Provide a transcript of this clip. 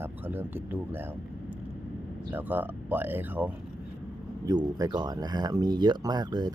ครับเขาเริ่มติดลูกแล้ว แล้วก็ปล่อยให้เขา อยู่ไปก่อนนะฮะ มีเยอะมากเลย